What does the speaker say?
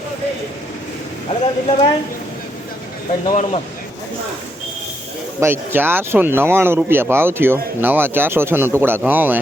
હાલો કેટલા ભાઈ? ભાઈ 99માં. ભાઈ, 499 રૂપિયા ભાવ થયો નવા 406નું ટુકડા ઘઉં.